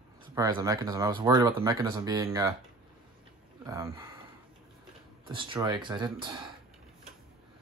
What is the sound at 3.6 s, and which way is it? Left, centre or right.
Speech, centre.